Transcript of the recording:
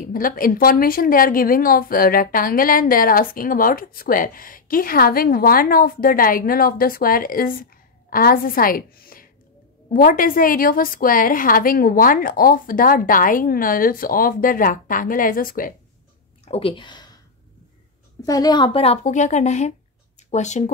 मतलब information they are giving of rectangle and they are asking about square कि having one of the diagonal of the square is as a side. What is the area of a square having one of the diagonals of the rectangle as a square? Okay, पहले यहाँ पर आपको क्या करना है, question को।